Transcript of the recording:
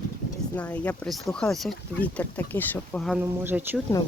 Не знаю, я прислухалася, вітер такий, що погано може чутно.